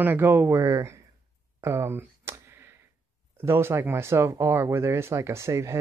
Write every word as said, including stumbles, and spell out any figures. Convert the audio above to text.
Wanna go where um, those like myself are, where there is like a safe